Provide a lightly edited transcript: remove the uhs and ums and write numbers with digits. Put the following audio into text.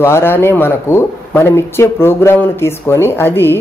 ద్వారానే మనకు మనం ఇచ్చే ప్రోగ్రామును తీసుకొని అది